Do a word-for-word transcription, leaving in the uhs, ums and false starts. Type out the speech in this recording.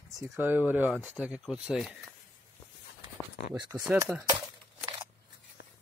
Цікавий варіант, так як оцей. Ось касета.